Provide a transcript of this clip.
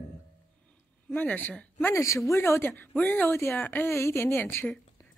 慢点吃，慢点吃，温柔点，温柔点，哎，一点点吃。